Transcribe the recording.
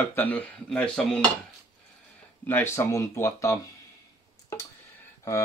Käyttänyt näissä mun.